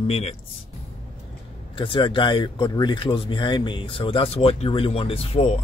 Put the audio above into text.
Minutes. You can see that guy got really close behind me. So that's what you really want this for.